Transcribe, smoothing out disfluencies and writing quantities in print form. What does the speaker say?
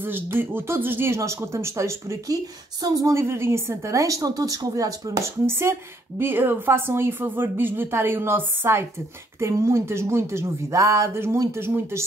Todos os dias nós contamos histórias por aqui. Somos uma livraria em Santarém, estão todos convidados para nos conhecer. Façam aí o favor de bisbilhotar aí o nosso site, que tem muitas, muitas novidades, muitas, muitas.